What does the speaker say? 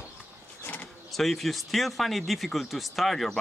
So if you still find it difficult to start your